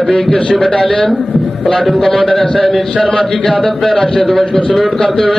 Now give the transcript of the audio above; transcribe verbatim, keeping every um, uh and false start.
इक्यासी battalion platoon commander S Anil Sharma की क़यादत में राष्ट्रीय ध्वज को सैल्यूट करते हुए।